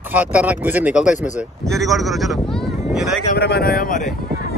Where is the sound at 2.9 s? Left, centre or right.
Centre.